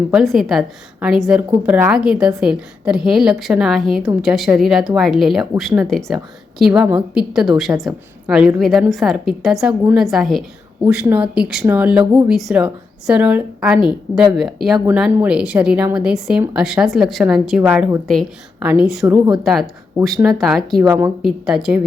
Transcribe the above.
Pimples येतात आणि जर खूप राग येत असेल तर हे लक्षणं आहे तुमच्या शरीरात वाढलेल्या उष्णतेचं किंवा मग पित्तदोषाचं. आयुर्वेदानुसार पित्ताचा गुणच आहे उष्ण, तीक्ष्ण, लघु, विसर, सरळ आणि द्रव्य. या गुणांमुळे शरीरामध्ये सेम अशाच लक्षणांची वाढ होते आणि सुरू होतात उष्णता किंवा मग पित्ताचे.